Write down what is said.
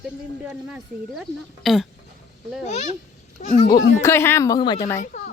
เป็นเดือนมา 4 เดือนเนาะ เออ เลยว่า บ่เคยห้ามบ่คือว่าจังได